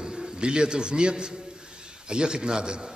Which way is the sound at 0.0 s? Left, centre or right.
Centre.